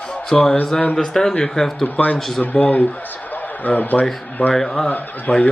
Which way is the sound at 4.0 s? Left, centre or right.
Left.